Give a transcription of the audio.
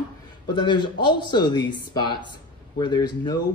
But then there's also these spots where there's no